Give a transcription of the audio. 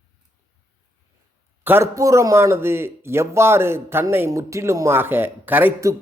கற்பூரமானது எவ்வாறு தன்னை முற்றிலுமாக கரைத்து